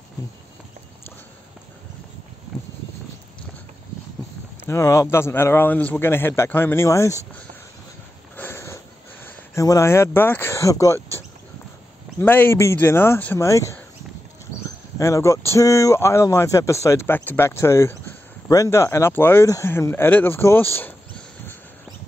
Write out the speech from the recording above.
Alright, doesn't matter, Islanders, we're going to head back home anyways. And when I head back, I've got maybe dinner to make. And I've got two Island Life episodes back to back to render and upload and edit, of course.